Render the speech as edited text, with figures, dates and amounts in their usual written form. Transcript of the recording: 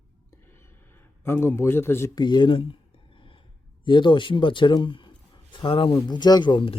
방금 보셨다시피 얘도 심바처럼 사람을 무지하게 좋아합니다.